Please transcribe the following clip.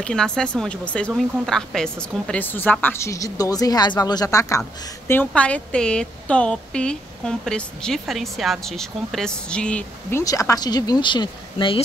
Aqui na seção onde vocês vão encontrar peças com preços a partir de R$12, valor de atacado. Tem um paetê top com preço diferenciado, gente, com preço de 20, a partir de 20, né?